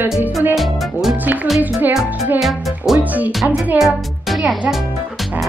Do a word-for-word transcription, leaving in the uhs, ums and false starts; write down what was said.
여기 손에, 옳지, 손에 주세요. 주세요. 옳지. 앉으세요. 소리 앉아. 자.